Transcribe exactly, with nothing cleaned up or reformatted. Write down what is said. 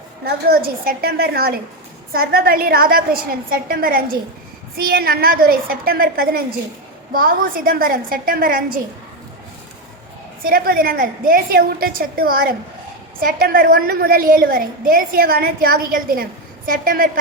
Nowroji September நாலு. Sarvepalli Radhakrishnan September அஞ்சு. C N Annadurai September பதினஞ்சு. வ உ சிதம்பரம் செப்டம்பர் அஞ்சு. சிறப்பு தினங்கள்: தேசிய ஊட்டச்சத்து வாரம் செப்டம்பர் ஒன்று முதல் ஏழு வரை. தேசிய வன தியாகிகள் தினம் செப்டம்பர்.